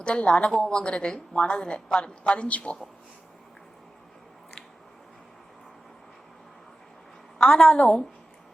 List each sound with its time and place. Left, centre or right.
0.0 s a woman's voice: left
7.3 s a woman's voice: centre